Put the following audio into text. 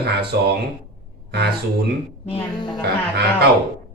52 50 แม่นแล้วก็ กับ 59 59